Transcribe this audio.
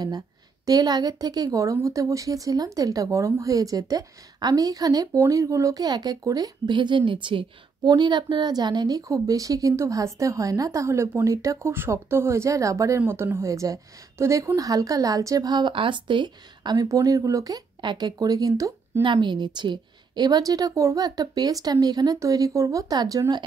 না। তেল আগের থেকে গরম হতে বসিয়েছিলাম, তেলটা গরম হয়ে যেতে আমি এখানে পনিরগুলোকে এক এক করে ভেজে নিচ্ছি। পনির আপনারা জানেনই খুব বেশি কিন্তু ভাজতে হয় না, তাহলে পনিরটা খুব শক্ত হয়ে যায়, রাবারের মতন হয়ে যায়। তো দেখুন হালকা লালচে ভাব আসতেই আমি পনিরগুলোকে এক এক করে কিন্তু নামিয়ে নিচ্ছি। এবার যেটা করব, একটা পেস্ট আমি এখানে তৈরি করব। তার জন্য